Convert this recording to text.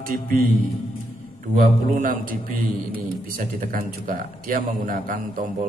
dB, 26 dB ini bisa ditekan juga. Dia menggunakan tombol.